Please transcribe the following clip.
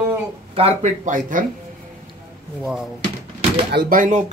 Carpet python. वाह, ये albino.